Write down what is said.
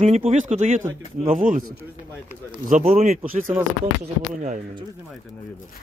Мені повістку даєте на вулиці. Що ви знімаєте зараз? Забороніть, пошліться на закон, що забороняє мені. Що ви знімаєте на відео?